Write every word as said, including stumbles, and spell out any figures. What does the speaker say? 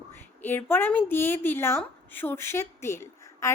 এরপর আমি দিয়ে দিলাম সর্ষের তেল। আর।